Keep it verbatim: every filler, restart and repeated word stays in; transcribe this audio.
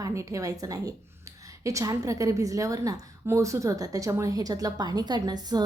पाणी ठेवायचं नाही. हे छान प्रकारे भिजल्यावर ना मऊसूत होतात, त्याच्यामुळे ह्याच्यातलं पाणी काढणं सहज.